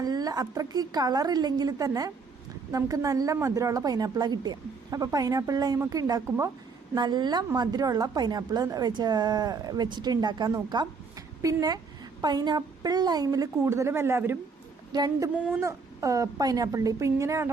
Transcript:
നല്ല അത്രയ്ക്ക് കളറില്ലെങ്കിൽ തന്നെ നമുക്ക് നല്ല മധുരമുള്ള പൈനാപ്പിളാണ് കിട്ടിയത്. അപ്പോൾ പൈനാപ്പിൾ ലൈമൊക്കെ ഉണ്ടാക്കുമ്പോൾ നല്ല മധുരമുള്ള പൈനാപ്പിൾ വെച്ചിട്ട് ഉണ്ടാക്കാൻ നോക്കാം. പിന്നെ പൈനാപ്പിൾ ലൈമിൽ കൂടുതലും എല്ലാവരും 2-3 പൈനാപ്പിളുണ്ട്. ഇപ്പോൾ ഇങ്ങനെ.